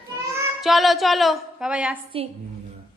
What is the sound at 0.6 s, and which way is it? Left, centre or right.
A woman's voice, centre.